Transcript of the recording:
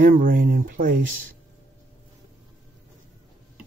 Membrane in place.